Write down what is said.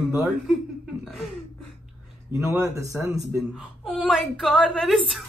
Dark? No. You know what? The sun's been... Oh my god, that is...